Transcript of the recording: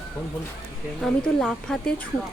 আমি তো লাফাতে ছুটতে।